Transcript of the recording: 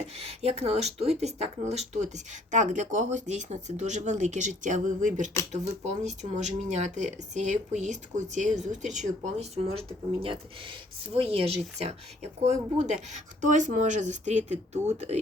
Як налаштуєтесь, так налаштуєтесь. Так, для когось дійсно це дуже великий життєвий вибір. Тобто ви повністю можете міняти цією поїздкою, цією зустрічю, повністю можете поміняти своє життя. Якою буде, хтось може зустріти тут.